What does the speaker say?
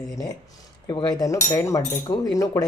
ಇದ್ದೇನೆ. ಇವಾಗ ಇದನ್ನು ಗ್ರೈಂಡ್ ಮಾಡಬೇಕು. ಇನ್ನೂ ಕೂಡ.